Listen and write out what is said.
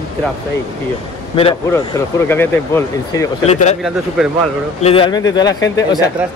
Ultra fake, tío. Mira. Te lo juro, cámbiate Paul, en serio. O sea, te estás mirando súper mal, bro. Literalmente toda la gente, o sea, atrás.